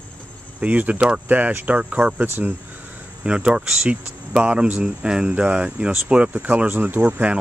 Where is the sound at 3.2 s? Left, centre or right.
Centre.